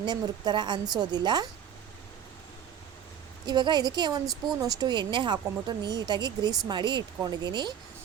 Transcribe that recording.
ಮುರುಕ್ ಥರ ಅನಿಸೋದಿಲ್ಲ. ಇವಾಗ ಇದಕ್ಕೆ ಒಂದು ಸ್ಪೂನಷ್ಟು ಎಣ್ಣೆ ಹಾಕೊಂಬಿಟ್ಟು ನೀಟಾಗಿ ಗ್ರೀಸ್ ಮಾಡಿ ಇಟ್ಕೊಂಡಿದ್ದೀನಿ.